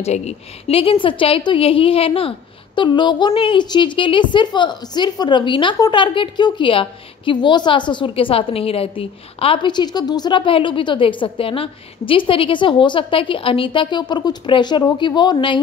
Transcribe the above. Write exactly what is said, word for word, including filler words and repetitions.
जाएगी। लेकिन सच्चाई तो यही है ना। तो लोगों ने इस चीज़ के लिए सिर्फ सिर्फ रवीना को टारगेट क्यों किया कि वो सास ससुर के साथ नहीं रहती? आप इस चीज़ को दूसरा पहलू भी तो देख सकते हैं ना। जिस तरीके से हो सकता है कि अनीता के ऊपर कुछ प्रेशर हो कि वो नहीं।